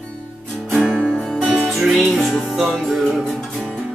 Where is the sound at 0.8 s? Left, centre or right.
Right.